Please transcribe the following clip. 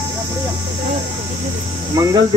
मंगल.